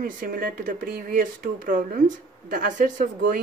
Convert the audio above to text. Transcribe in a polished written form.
Is similar to the previous two problems. The assets of going